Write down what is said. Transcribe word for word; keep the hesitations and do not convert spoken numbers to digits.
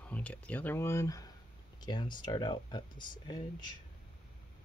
I'll get the other one. Again, start out at this edge.